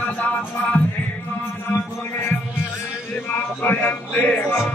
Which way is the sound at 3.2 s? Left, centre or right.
Left.